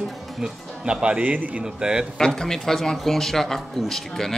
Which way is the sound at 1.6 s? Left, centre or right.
Centre.